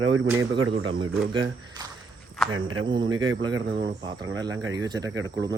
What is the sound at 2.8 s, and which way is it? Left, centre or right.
Speech, centre.